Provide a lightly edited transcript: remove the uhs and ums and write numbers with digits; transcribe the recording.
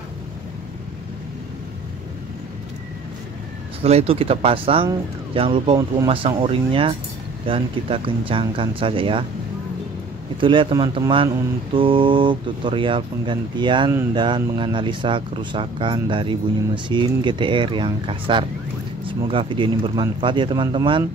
Setelah itu kita pasang, jangan lupa untuk memasang o-ringnya dan kita kencangkan saja ya. Itulah teman-teman untuk tutorial penggantian dan menganalisa kerusakan dari bunyi mesin GTR yang kasar. Semoga video ini bermanfaat ya teman-teman.